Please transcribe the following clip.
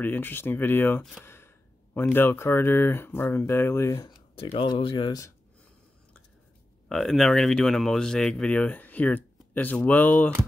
Pretty interesting video. Wendell Carter, Marvin Bagley, take all those guys. And now we're going to be doing a mosaic video here as well.